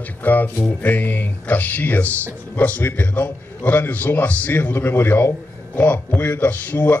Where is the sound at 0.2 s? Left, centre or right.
Left.